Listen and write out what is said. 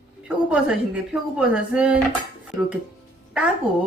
표고버섯인데 표고버섯은 이렇게 따고.